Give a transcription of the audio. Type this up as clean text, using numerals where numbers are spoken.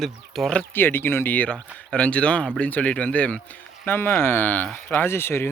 துரத்தி அடிக்கணும்டி ரஞ்சிதம் அப்படின்னு சொல்லிட்டு வந்து நம்ம ராஜேஸ்வரி.